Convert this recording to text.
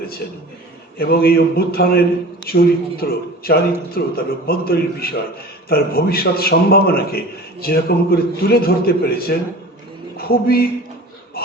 পেরেছেন এবং এই অভ্যুত্থানের চরিত্র, চারিত্র, তার অভ্যন্তরীণ বিষয়, তার ভবিষ্যৎ সম্ভাবনাকে যেরকম করে তুলে ধরতে পেরেছেন, খুবই।